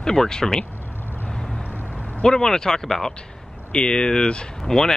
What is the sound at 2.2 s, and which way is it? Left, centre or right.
Speech, centre.